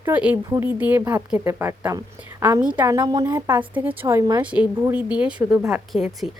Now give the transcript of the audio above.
এই ভুঁড়ি দিয়ে ভাত খেতে পারতাম। আমি টানা মনে হয় 5 থেকে 6 মাস এই ভুঁড়ি দিয়ে শুধু ভাত খেয়েছি।